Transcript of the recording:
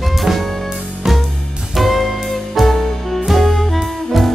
(no speech)